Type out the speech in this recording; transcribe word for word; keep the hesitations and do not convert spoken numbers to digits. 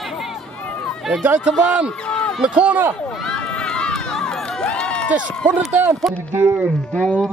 There go Kavan in the corner. Just put it down. Put it down.